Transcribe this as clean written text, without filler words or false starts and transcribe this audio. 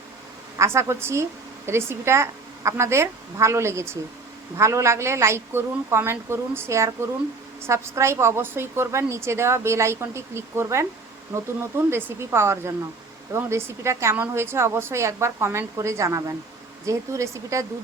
আশা করছি রেসিপিটা আপনাদের ভালো লেগেছে। ভালো লাগলে লাইক করুন, কমেন্ট করুন, শেয়ার করুন, সাবস্ক্রাইব অবশ্যই করবেন। নিচে দেওয়া বেল আইকনটি ক্লিক করবেন নতুন নতুন রেসিপি পাওয়ার জন্য। এবং রেসিপিটা কেমন হয়েছে অবশ্যই একবার কমেন্ট করে জানাবেন। যেহেতু রেসিপিটা দুধ।